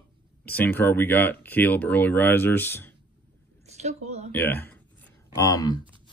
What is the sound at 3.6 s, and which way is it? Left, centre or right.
Speech, right.